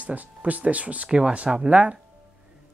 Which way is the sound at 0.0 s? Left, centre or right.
Right.